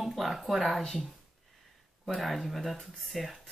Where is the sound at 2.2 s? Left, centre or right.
Centre.